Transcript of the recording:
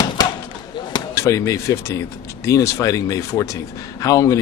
He's fighting May 15th. Dean is fighting May 14th. How I'm going to